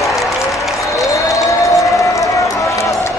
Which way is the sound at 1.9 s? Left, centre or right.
Left.